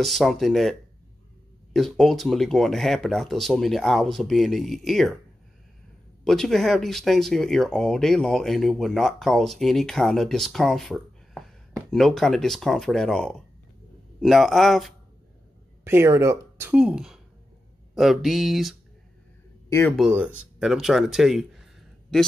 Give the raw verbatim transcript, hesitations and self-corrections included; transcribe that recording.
Something that is ultimately going to happen after so many hours of being in your ear. But you can have these things in your ear all day long and it will not cause any kind of discomfort. No kind of discomfort at all. Now, I've paired up two of these earbuds, and I'm trying to tell you, this